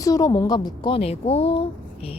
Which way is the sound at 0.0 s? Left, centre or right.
Centre.